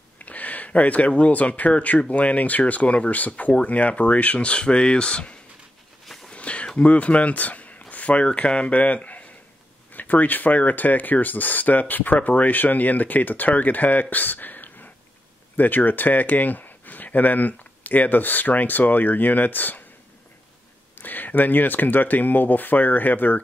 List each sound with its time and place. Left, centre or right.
0.2 s speech: left
6.3 s a sound: left
6.8 s speech: left
21.0 s speech: left